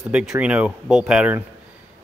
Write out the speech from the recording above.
The big Trino bolt pattern.